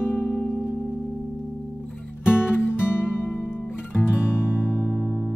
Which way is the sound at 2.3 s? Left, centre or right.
Left.